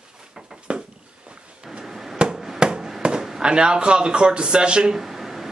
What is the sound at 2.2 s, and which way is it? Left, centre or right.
Chop, centre.